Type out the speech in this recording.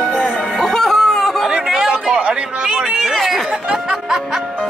I didn't even know that part. I didn't even know that part existed.